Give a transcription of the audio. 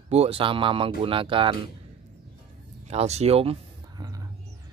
Bu, sama menggunakan kalsium.